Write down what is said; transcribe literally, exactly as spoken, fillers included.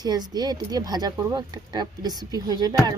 পেঁয়াজ দিয়ে এটা দিয়ে ভাজা করবো, একটা একটা রেসিপি হয়ে যাবে। আর।